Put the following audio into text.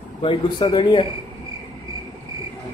भाई गुस्सा तो नहीं है?